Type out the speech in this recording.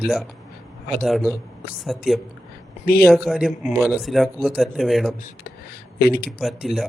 അതാണ് സത്യം. നീ ആ കാര്യം മനസ്സിലാക്കുക തന്നെ വേണം. എനിക്ക് പറ്റില്ല.